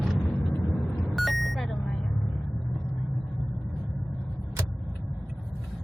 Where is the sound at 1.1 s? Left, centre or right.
Centre.